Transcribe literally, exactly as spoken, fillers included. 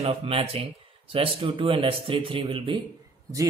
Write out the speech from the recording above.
Of matching. So S two two and S three three will be zero.